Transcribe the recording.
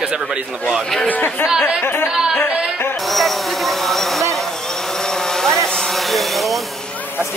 Because everybody's in the vlog. Lettuce. Lettuce. You have another one?